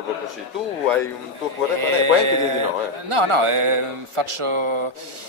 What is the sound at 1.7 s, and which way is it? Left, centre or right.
A man's voice, right.